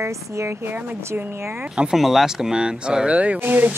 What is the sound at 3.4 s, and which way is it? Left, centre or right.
Speech, right.